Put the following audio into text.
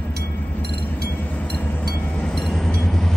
(no speech)